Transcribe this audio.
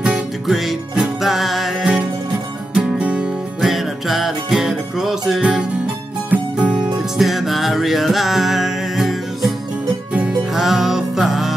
The great divide, when I try to get across it, it's then I realize how far.